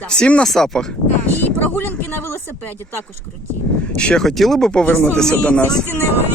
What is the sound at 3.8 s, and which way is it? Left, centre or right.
Speech, centre.